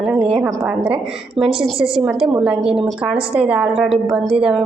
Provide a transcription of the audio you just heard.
ಏನಪ್ಪ ಅಂದರೆ ಮೆಣಸಿನ ಸಸಿ ಮತ್ತು ಮೂಲಂಗಿ ನಿಮಗೆ ಕಾಣಿಸ್ತಾ ಇದೆ, ಆಲ್ರೆಡಿ ಬಂದಿದ್ದಾವೆ.